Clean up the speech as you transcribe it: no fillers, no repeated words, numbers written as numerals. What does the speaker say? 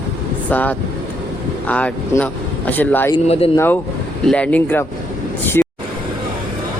7, 8, 9 असे लाईनमध्ये 9 landing craft.